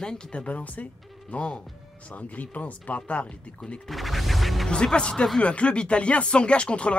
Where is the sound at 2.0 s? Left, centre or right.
Left.